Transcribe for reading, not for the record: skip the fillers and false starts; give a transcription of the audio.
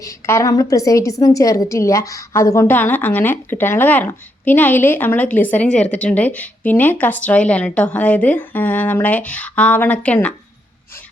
കാരണം നമ്മൾ പ്രിസർവേറ്റീവ്സ് ഒന്നും ചേർത്തിട്ടില്ല, അതുകൊണ്ടാണ് അങ്ങനെ കിട്ടാനുള്ള കാരണം. പിന്നെ അതിൽ നമ്മൾ ഗ്ലിസറിൻ ചേർത്തിട്ടുണ്ട്. പിന്നെ കസ്റ്റർ ഓയിലാണ് കേട്ടോ, അതായത് നമ്മളെ ആവണക്കെണ്ണ.